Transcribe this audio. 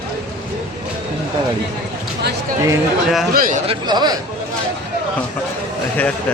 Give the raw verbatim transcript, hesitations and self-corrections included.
তিনটা গাড়ি, তিনটা, একটা।